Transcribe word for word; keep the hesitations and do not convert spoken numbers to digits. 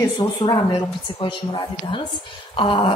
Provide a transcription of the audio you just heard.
Ovo su ravne rukice koje ćemo raditi danas, a